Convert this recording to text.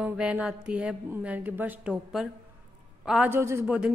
Van आती है, यानी कि बस स्टॉप पर। आ जाओ जिस बहुत दिन।